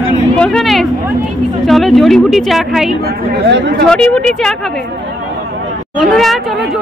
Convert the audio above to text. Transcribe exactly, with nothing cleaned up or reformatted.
কোনখানে? চলো জড়িবুটি চা খাই, জড়িবুটি চা খাবে বন্ধুরা, চলো।